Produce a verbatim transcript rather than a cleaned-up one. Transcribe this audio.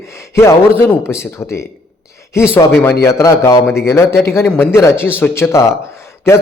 हे आवर्जून उपस्थित होते. ही स्वाभिमानी यात्रा गावामध्ये गेल्यावर त्या ठिकाणी मंदिराची स्वच्छता त्या.